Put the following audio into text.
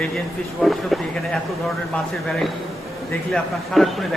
Radiant fish world সত্যি এখানে এত ধরনের মাছের ভ্যারাইটি দেখলে আপনার সারাক্ষণই।